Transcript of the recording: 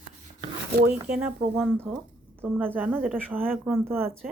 বই কেনা প্রবন্ধ তোমরা জানো, যেটা সহায়ক গ্রন্থ আছে।